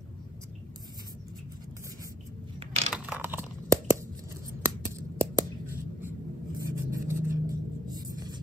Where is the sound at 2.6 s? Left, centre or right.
Right.